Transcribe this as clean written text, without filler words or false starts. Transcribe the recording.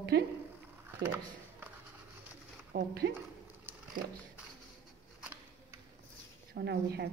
Open, close, open, close. So now we have